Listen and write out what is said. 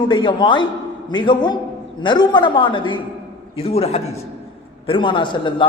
வாய் மிகவும் நறுமணமானது. இது ஒரு ஹதீஸ். பெருமானா ஸல்லல்லாஹு